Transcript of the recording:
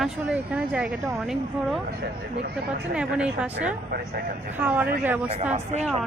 আসলে এখানে জায়গাটা অনেক বড় দেখতে পাচ্ছেন, এবং এই পাশে খাবারের ব্যবস্থা আছে।